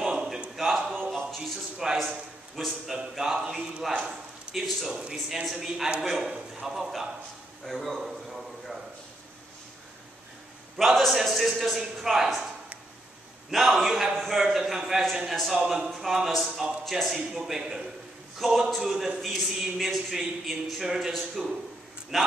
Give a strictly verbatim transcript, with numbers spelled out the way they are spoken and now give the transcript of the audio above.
The gospel of Jesus Christ with a godly life? If so, please answer me, I will, with the help of God. I will, with the help of God. Brothers and sisters in Christ, now you have heard the confession and solemn promise of Jesse Brubaker, called to the D C ministry in church and school. Now